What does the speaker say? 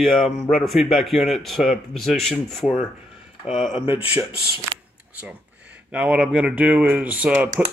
Rudder feedback unit position for amidships. So now what I'm going to do is put